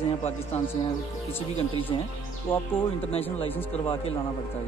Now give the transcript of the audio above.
हैं, पाकिस्तान से हैं, किसी भी कंट्री से हैं, तो आपको इंटरनेशनल लाइसेंस करवा के लाना पड़ता है।